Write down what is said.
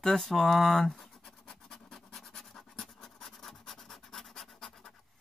This one.